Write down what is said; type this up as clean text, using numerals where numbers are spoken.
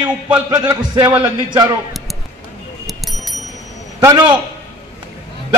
ఉప్పల్ ప్రజలకు సేవలు అందించారు. తను.